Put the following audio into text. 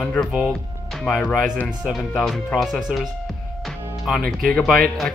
Undervolt my Ryzen 7000 processors on a Gigabyte